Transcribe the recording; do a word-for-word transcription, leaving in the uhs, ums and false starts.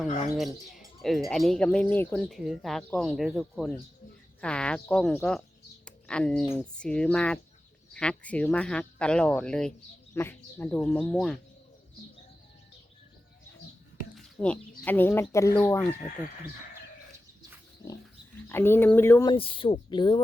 น้องเงิน เออ อันนี้ก็ไม่มีคนถือขากล้องเด้อทุกคน ขากล้องก็ อันซื้อมา หักซื้อมาหักตลอดเลย มา มาดูมะม่วง เนี่ย อันนี้มันจะร่วงค่ะทุกคน เนี่ย อันนี้นะไม่รู้มันสุกหรือ